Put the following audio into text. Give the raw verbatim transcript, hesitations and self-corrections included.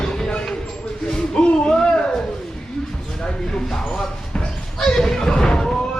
โอ้ย ไม่ได้มีลูกเต๋าครับ โอ้